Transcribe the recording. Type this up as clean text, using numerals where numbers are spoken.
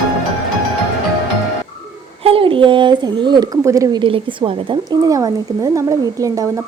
Hello dears, എല്ലാവർക്കും പുതിയൊരു വീഡിയോയിലേക്ക് സ്വാഗതം. ഇന്ന് ഞാൻ വന്നിരിക്കുന്നത് നമ്മുടെ വീട്ടിലുണ്ടാവുന്ന